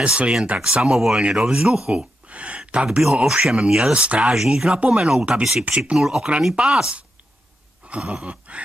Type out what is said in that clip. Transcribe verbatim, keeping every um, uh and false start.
Nesl jen tak samovolně do vzduchu, tak by ho ovšem měl strážník napomenout, aby si připnul ochranný pás.